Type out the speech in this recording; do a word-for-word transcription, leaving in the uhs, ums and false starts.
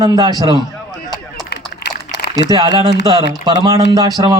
आश्रम इथे आल्यानंतर परमानंदाश्रमा.